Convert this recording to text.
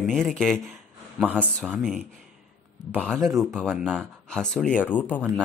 ಮೇರೆಗೆ ಮಹಾಸ್ವಾಮಿ ಬಾಲರೂಪವನ್ನು, ಹಸುಳೆಯ ರೂಪವನ್ನು.